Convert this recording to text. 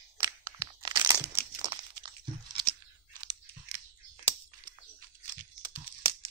(no speech)